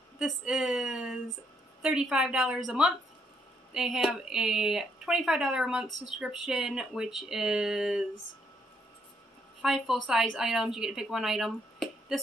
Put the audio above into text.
This is $35 a month. They have a $25 a month subscription, which is 5 full-size items. You get to pick one item. This